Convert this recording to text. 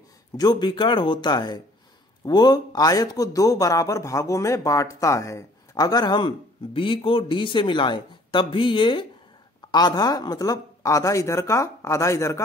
जो विकर्ण होता है वो आयत को दो बराबर भागों में बांटता है। अगर हम B को D से मिलाएं तब भी ये आधा, मतलब आधा इधर का आधा इधर का।